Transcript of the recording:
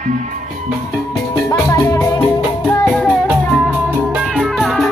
Bapak Dede.